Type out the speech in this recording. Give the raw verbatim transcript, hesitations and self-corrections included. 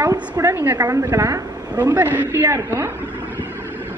Sprouts கூட நீங்கள் கலந்துக்கலாம், ரொம்ப ஹெல்த்தியாக இருக்கும்.